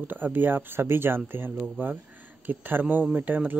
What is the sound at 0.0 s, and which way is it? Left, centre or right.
Speech, right.